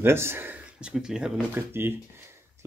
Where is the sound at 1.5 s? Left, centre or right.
Right.